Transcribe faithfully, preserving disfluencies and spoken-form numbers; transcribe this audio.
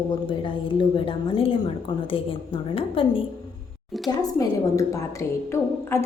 ಹೋಗೋದು ಬೇಡ, ಎಲ್ಲೂ ಬೇಡ, ಮನೆಯಲ್ಲೇ ಮಾಡ್ಕೊಳೋದು ಹೇಗೆ ಅಂತ ನೋಡೋಣ ಬನ್ನಿ. ಗ್ಯಾಸ್ ಮೇಲೆ ಒಂದು ಪಾತ್ರೆ ಇಟ್ಟು. ಅದು.